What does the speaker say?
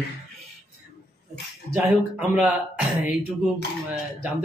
যাই হোক, আমরা এইটুকু জানতে।